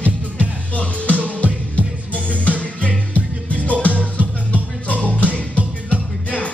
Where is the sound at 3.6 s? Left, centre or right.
Left.